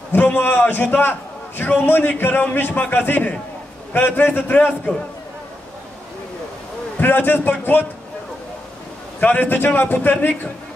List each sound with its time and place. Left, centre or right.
0.1 s a man's voice: left
7.0 s a man's voice: left
9.2 s a man's voice: left